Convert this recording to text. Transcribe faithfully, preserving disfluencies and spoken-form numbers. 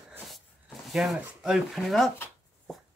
Again, let's open it up.